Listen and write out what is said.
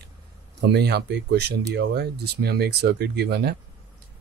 हमें यहाँ पे एक क्वेश्चन दिया हुआ है जिसमें हमें एक सर्किट गिवन है।